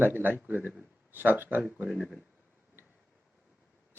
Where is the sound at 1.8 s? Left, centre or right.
Centre.